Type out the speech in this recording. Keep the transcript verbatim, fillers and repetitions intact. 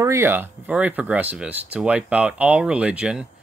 Korea, very progressivist, to wipe out all religion.